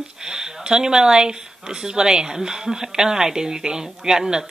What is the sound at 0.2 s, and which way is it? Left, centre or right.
A woman's voice, right.